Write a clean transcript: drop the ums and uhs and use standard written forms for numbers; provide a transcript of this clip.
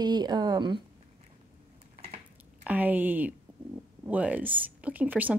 I was looking for something.